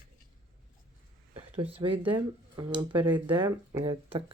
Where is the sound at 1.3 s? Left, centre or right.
Right.